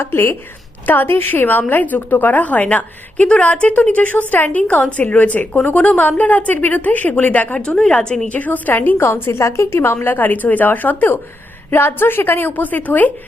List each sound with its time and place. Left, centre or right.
0.0 s a woman's voice: left
7.6 s a woman's voice: centre
8.3 s speech: left
9.0 s a woman's voice: left
9.4 s a woman's voice: left